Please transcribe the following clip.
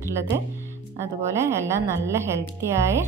അതുപോലെ എല്ലാം നല്ല ഹെൽത്തിയായ.